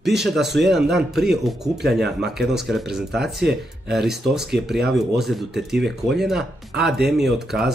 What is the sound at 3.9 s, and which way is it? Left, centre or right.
Speech, centre.